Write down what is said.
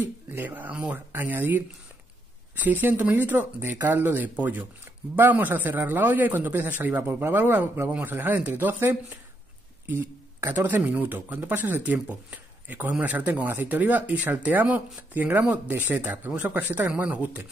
Le vamos a añadir 600 mililitros de caldo de pollo. Vamos a cerrar la olla y cuando empiece a salir vapor por la válvula lo vamos a dejar entre 12 y 14 minutos. Cuando pase ese tiempo, cogemos una sartén con aceite de oliva y salteamos 100 gramos de seta. Podemos usar cualquier seta que más nos guste.